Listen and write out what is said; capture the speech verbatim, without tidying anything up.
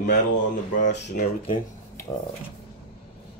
Metal on the brush and everything. Uh,